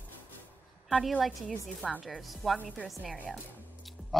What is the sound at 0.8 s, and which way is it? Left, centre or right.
A woman's voice, centre.